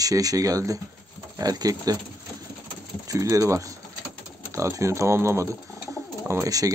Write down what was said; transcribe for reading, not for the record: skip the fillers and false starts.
Dişi eşe geldi. Erkekte tüyleri var. Daha tüyünü tamamlamadı. Ama eşe.